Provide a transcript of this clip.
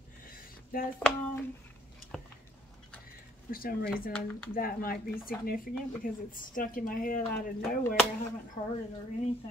That song, for some reason, that might be significant because it's stuck in my head out of nowhere. I haven't heard it or anything.